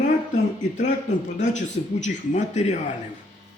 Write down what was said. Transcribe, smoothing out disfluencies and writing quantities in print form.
Трактом і трактом подачі сипучих матеріалів.